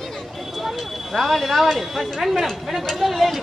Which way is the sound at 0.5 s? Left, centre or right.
Centre.